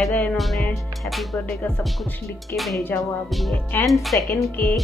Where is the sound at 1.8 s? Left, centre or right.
Centre.